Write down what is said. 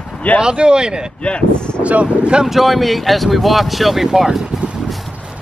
Yes. While doing it. Yes. So come join me as we walk Shelby Park.